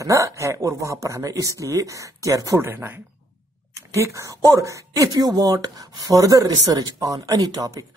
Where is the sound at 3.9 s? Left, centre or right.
Right.